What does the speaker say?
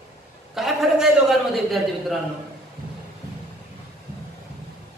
काय फरक आहे दोघांमध्ये विद्यार्थी मित्रांनो?